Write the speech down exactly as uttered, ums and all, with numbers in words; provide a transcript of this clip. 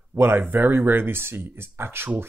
What I very rarely see is actual